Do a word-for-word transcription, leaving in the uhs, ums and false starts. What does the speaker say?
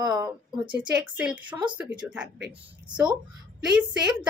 হচ্ছে check silk, সমস্ত কিছু থাকবে। So please save.